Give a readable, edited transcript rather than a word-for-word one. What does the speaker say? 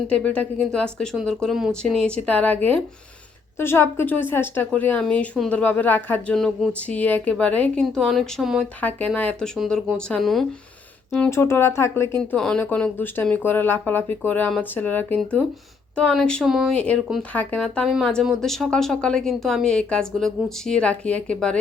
টেবিলটাকে কিন্তু আজকে সুন্দর করে মুছে নিয়েছি তার আগে। তো সব কিছু চেষ্টা করি আমি সুন্দরভাবে রাখার জন্য গুছিয়ে একেবারে, কিন্তু অনেক সময় থাকে না এত সুন্দর গোছানো। ছোটরা থাকলে কিন্তু অনেক অনেক দুষ্টামি করে, লাফালাফি করে আমার ছেলেরা কিন্তু, তো অনেক সময় এরকম থাকে না। তো আমি মাঝে মধ্যে সকাল সকালে কিন্তু আমি এই কাজগুলো গুছিয়ে রাখি একেবারে।